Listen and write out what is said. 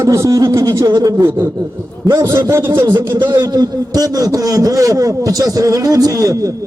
В свої руки нічого не буде. Нам, свободівцям, закидають помилкою було під час революції.